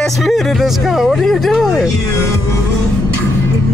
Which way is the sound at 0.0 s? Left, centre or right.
Centre.